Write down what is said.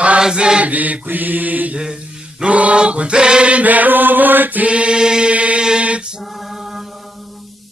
Maze bikwiye nugutera imbere ubutitsa.